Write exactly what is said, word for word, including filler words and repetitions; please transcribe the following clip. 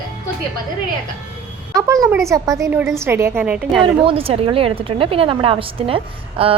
കൊത്തി ചപ്പാത്തി റെഡിയാക്കാം. അപ്പോൾ നമ്മുടെ ചപ്പാത്തി നൂഡിൽസ് റെഡിയാക്കാനായിട്ട് ഞാൻ ഒരു മൂന്ന് ചെറിയുള്ളി എടുത്തിട്ടുണ്ട്. പിന്നെ നമ്മുടെ ആവശ്യത്തിന്.